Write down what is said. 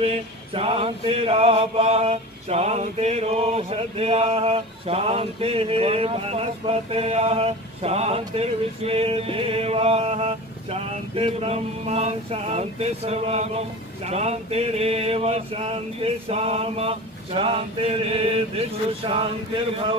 शान्तिरापः शान्तिरोषधयः शान्तिः वनस्पतयः शान्तिर्विश्वे देवाः शान्तिर्ब्रह्म शान्ति सर्वं शान्तिरेव शान्ति साम शान्तिरेधिषु शान्तिर्भव।